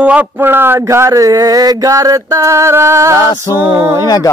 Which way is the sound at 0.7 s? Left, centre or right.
Right.